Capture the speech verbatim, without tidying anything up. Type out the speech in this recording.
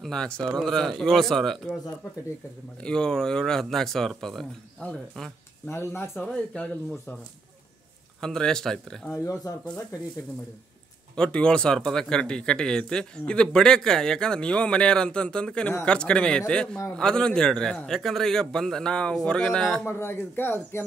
ನಾಲ್ಕು ಸಾವಿರ ಅಂದ್ರೆ ಏಳು ಸಾವಿರ. ಏಳು ಸಾವಿರ ರೂಪಾಯಿ ಕಟ್ಟಿಗೆ ಖರೀದಿ ಮಾಡಿ. ಏಳು ಏಳು ಹದಿನಾಲ್ಕು ಸಾವಿರ ರೂಪಾಯಿ ಅದ. ಅಲ್ರಿ, ಮ್ಯಾಗಲ್ ನಾಲ್ಕು ಸಾವಿರ, ಇದು ಕೆಳಗಲ್ ಮೂರು ಸಾವಿರ. ಅಂದ್ರೆ ಎಷ್ಟು ಆಯ್ತು ರೀ? ಏಳು ಸಾವಿರ ರೂಪಾಯಿದಾಗ ಕಟ್ಟಿಗೆ ಖರೀದಿ ಮಾಡಿ. ಒಟ್ಟು ಏಳು ಸಾವಿರ ರೂಪಾಯಿದಾಗ ಕಟ್ಟಿ ಕಟ್ಟಿಗೆ ಐತಿ. ಇದು ಬಡಿಯಕ್ಕೆ ಯಾಕಂದ್ರೆ ನೀವು ಮನೆಯಾರ ಅಂತಂತಂದ್ಕ ನಿಮ್ಗೆ ಖರ್ಚು ಕಡಿಮೆ ಐತಿ, ಅದನ್ನೊಂದು ಹೇಳ್ರಿ. ಯಾಕಂದ್ರೆ ಈಗ ಬಂದ್ ನಾವು ಹೊರಗಿನ ಮಾಡ್ರಾಗಿದ್ಕ ಅದಕ್ಕೆ.